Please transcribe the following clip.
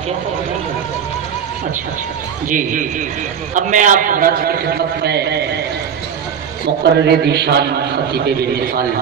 अच्छा जी, अब मैं आप हज़रात की खिदमत में मुक़र्रिर ज़ीशान ख़तीब बेमिसाल।